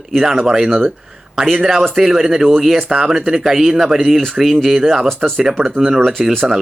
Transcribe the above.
ഇതാണ് പറയുന്നത്. അടിയന്തരാവസ്ഥയിൽ വരുന്ന രോഗിയെ സ്ഥാപനത്തിന് കഴിയുന്ന പരിധിയിൽ സ്ക്രീൻ ചെയ്ത് അവസ്ഥ സ്ഥിരപ്പെടുത്തുന്നതിനുള്ള ചികിത്സ നൽകണം.